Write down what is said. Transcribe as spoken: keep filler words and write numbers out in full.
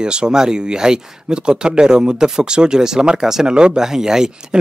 Soomaaliya uu yahay mid qoto dheer oo muddo fog soo jira, islamarkaasina loo baahan yahay in.